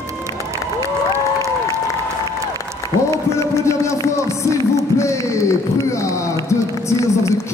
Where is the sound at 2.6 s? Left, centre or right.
Left.